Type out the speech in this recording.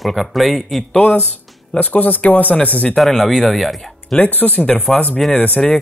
Apple CarPlay y todas las cosas que vas a necesitar en la vida diaria. Lexus Interface viene de serie.